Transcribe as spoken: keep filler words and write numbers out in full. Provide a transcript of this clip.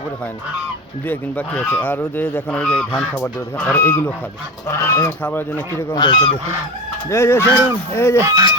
হয়নি, দু একদিন বাকি আছে। আর ওদের দেখেন, ওই যে ধান খাবার দেবে, দেখেন, আর এগুলো খাবে। এখানে খাবারের জন্য কীরকম হয়েছে দেখুন। এই যে শোনুন, এই যে।